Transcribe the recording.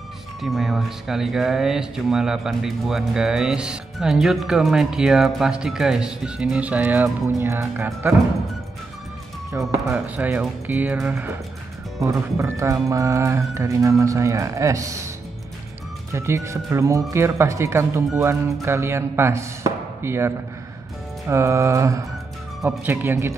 Istimewa sekali guys, cuma 8 ribuan guys. Lanjut ke media plastik guys. Di sini saya punya cutter. Coba saya ukir huruf pertama dari nama saya, S. Jadi sebelum mengukir pastikan tumpuan kalian pas, biar objek yang kita